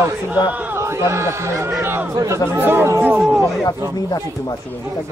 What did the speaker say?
Krzywda i pan mi za chwilę to a coś mi inaczej tłumaczyłem, że tak.